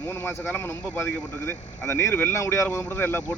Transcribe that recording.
3 மாத காலமாக ரொம்ப பாதிக்கப்பட்டிருக்குது. அந்த நீர் வெள்ளம் முடியாத போது மட்டும் தான் எல்லா போட்டு.